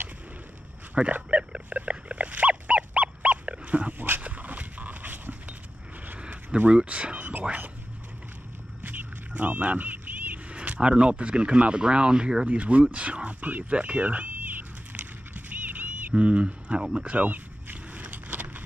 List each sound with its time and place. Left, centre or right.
1.0 s speech: right
1.3 s dog: right
6.7 s speech: right
8.8 s a sound: right
10.5 s speech: right
12.4 s speech: right
13.7 s cat: right
17.0 s speech: right
17.9 s vehicle: right